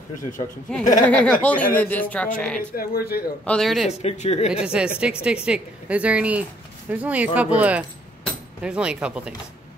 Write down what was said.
Here's the instructions. Yeah, you're holding the instructions. Where's it? Oh, there it is. Picture. It just says stick, stick, stick. Is there any? There's only a couple of. There's only a couple things.